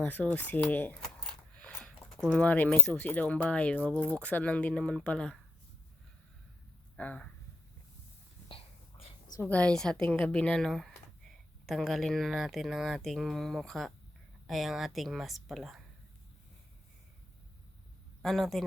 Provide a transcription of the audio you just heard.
Susi. Kunwari may susi daw ang bahay, mabubuksan lang din naman pala. Ah. So guys, hating gabi na, no. Tanggalin na natin ang ating mukha, ay ang ating mask pala. Ano.